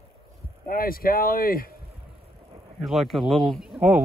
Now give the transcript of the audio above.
Nice, Callie. He's like a little, oh,